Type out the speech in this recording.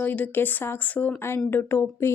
ಇದಕ್ಕೆ socks and ಟೋಪಿ.